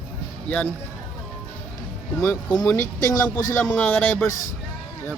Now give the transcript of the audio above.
Yan. Connecting lang po sila mga drivers. Yan.